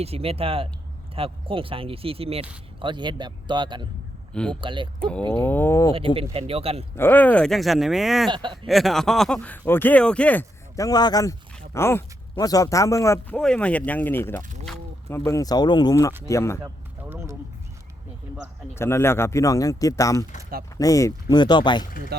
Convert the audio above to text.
40 เมตร ถ้าโครงสร้างอยู่ 40 เมตร เขาสิเฮ็ดแบบต่อกัน กรุ๊ปกันเลย โอ้ ก็จะเป็นแผ่นเดียวกัน เออจังซั่นได้แหม เออเอาโอเคโอเคจังว่ากัน เอามาสอบถามเบิ่งว่าโอ้ยมาเฮ็ดหยังอยู่นี่สิดอก โอ้ มาเบิ่งเสาลงหลุมเนาะเตรียมมา ครับเสาลงหลุมนี่เห็นบ่อันนี้ ฉะนั้นแล้วครับพี่น้องยังติดตาม ครับ ในมือต่อไป มือต่อ